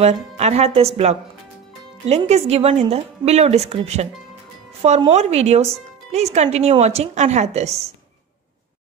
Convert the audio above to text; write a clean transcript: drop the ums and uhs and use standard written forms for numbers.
Our Arhates blog. Link is given in the below description. For more videos, please continue watching Arhates.